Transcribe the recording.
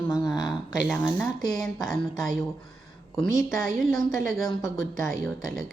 Mga kailangan natin, paano tayo kumita, yun lang talagang pagod tayo talaga.